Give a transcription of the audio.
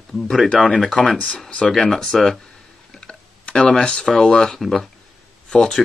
Put it down in the comments. So again, that's LMS Fowler number 423.